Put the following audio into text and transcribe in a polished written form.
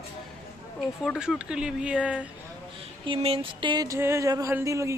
और फोटोशूट के लिए भी है। ये मेन स्टेज है जहाँ पे हल्दी लगी।